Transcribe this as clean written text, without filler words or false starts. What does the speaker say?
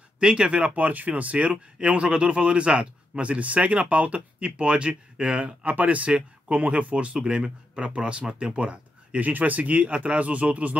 Tem que haver aporte financeiro, é um jogador valorizado, mas ele segue na pauta e pode aparecer como um reforço do Grêmio para a próxima temporada. E a gente vai seguir atrás dos outros.